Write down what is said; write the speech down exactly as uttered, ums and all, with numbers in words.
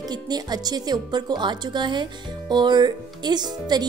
कितने अच्छे से ऊपर को आ चुका है। और इस तरीके।